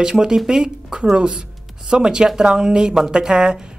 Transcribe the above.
ឈ្មោះទី2 Cruise។ សូមបញ្ជាក់ត្រង់នេះបន្តិចថា